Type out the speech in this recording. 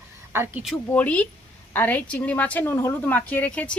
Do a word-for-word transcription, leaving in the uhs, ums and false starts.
আর কিছু বড়ি আর এই চিংড়ি মাছে নুন হলুদ মাখিয়ে রেখেছি।